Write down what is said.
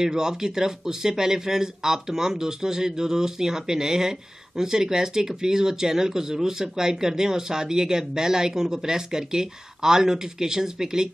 Drop की तरफ। उससे पहले फ्रेंड्स, आप तमाम दोस्तों से, जो दोस्त यहाँ पे नए हैं, उनसे रिक्वेस्ट है कि प्लीज़ वो चैनल को ज़रूर सब्सक्राइब कर दें और साथ दिए गए बेल आइकन को प्रेस करके ऑल नोटिफिकेशंस पे क्लिक।